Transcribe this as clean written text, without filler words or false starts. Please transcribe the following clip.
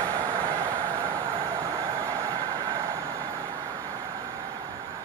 (no speech)